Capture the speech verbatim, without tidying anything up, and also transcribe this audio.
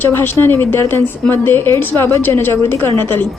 भाषणाने विद्यार्थ्यांमध्ये एड्सबाबत जनजागृती करण्यात आली.